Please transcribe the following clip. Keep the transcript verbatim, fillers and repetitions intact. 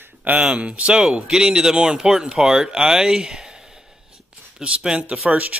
Um, so, getting to the more important part, I spent the first